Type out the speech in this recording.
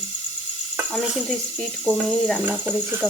আমি কিন্তু স্পিড কমিয়েই রান্না করেছি।